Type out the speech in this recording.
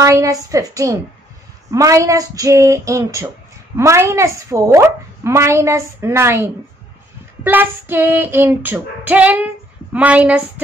Minus 15 minus j into minus 4 minus 9 plus k into 10 minus.